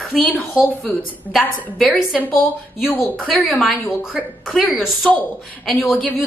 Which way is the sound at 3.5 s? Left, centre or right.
Centre.